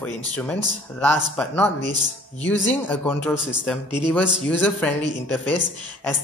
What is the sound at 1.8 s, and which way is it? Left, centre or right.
Speech, centre.